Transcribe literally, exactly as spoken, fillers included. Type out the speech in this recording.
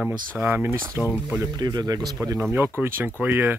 Sa ministrom poljoprivrede gospodinom Jokovićem koji je